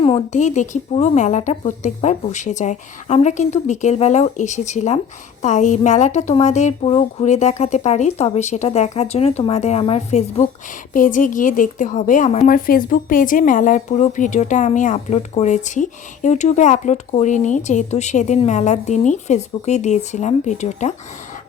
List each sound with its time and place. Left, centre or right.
0.0 s a woman's voice: left